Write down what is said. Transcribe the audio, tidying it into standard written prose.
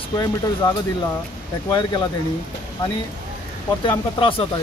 Square metre जागो दिला, acquire केला तेणी आनी परते आमकां त्रास जाता.